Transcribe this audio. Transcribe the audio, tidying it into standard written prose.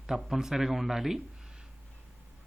తప్పనిసరిగా ఉండాలి.